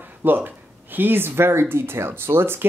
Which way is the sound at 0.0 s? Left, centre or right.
Right.